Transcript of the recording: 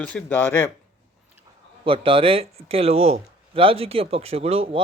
ತಿಳಿಸಿದ್ದಾರೆ. ಒಟ್ಟಾರೆ ಕೆಲವು ರಾಜಕೀಯ ಪಕ್ಷಗಳು.